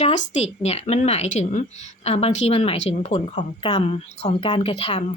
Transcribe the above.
Justice เนี่ยมันหมายถึงบางทีมันหมายถึงผลของกรรมของการกระทำ